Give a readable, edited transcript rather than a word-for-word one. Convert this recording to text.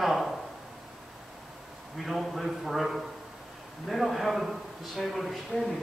We don't live forever. And they don't have the same understanding.